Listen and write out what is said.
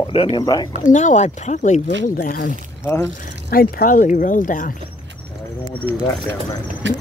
Walk down the embankment. No, I'd probably roll down. Huh? I'd probably roll down. I don't want to do that down there.